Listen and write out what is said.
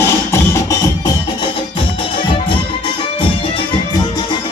(no speech)